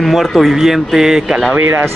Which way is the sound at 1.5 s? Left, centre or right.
Right.